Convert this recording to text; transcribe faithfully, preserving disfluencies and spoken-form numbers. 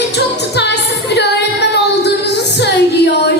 Çok tutarsız bir öğretmen olduğunuzu söylüyor.